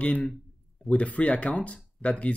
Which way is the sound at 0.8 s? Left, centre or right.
Left.